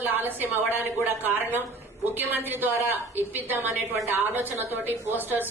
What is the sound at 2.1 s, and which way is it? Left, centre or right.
A woman's voice, right.